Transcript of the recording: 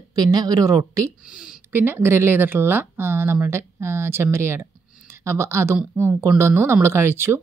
പിന്നെ ഒരു റൊട്ടി, പിന്നെ ഗ്രില്ല് ചെയ്തിട്ടുള്ള നമ്മളുടെ ചെമ്മരിയാട്. അപ്പോൾ അതും കൊണ്ടുവന്നു, നമ്മൾ കഴിച്ചു.